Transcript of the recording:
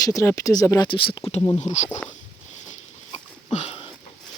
Ще треба піти забрати в садку там вон грушку.